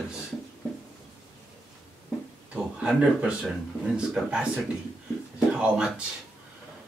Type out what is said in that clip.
So 100% means capacity is how much.